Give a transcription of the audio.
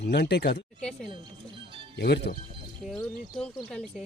అంటే కాదు. కేసేనంట సార్. ఎవరితో? ఎవరు తోముకుంటాను.